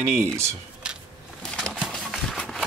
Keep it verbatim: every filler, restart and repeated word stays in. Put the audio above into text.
Chinese.